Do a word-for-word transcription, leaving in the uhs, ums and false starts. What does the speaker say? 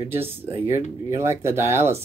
You're just you're you're like the dialysis.